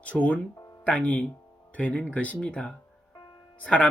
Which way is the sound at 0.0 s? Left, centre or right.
Centre.